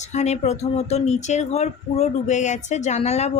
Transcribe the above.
এখানে প্রথমত নিচের ঘর পুরো ডুবে গেছে, জানালা।